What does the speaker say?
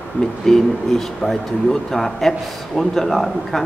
Mit denen ich bei Toyota Apps runterladen kann.